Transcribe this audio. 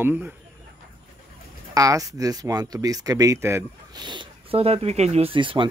Asked this one to be excavated so that we can use this one.